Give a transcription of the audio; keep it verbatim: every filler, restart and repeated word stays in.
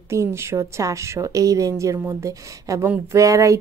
তিনশো, চারশো এই রেঞ্জের মধ্যে এবং ভ্যারাইটি।